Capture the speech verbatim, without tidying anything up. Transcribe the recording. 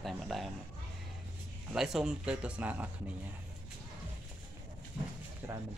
តែម្ដងឥឡូវសូមទៅទស្សនាអស់គ្នាច្រើនមែន។